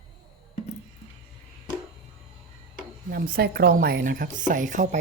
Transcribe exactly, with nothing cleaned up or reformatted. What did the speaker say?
นำไส้กรองใหม่นะครับ ใส่เข้าไป